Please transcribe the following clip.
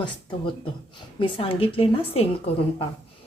मस्त होतं. मी सांगितले ना, सेम करून पहा.